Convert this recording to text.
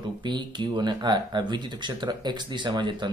P, Q અને R. આ વિદ્યુત ક્ષેત્ર એક્સ દિશામાં જે.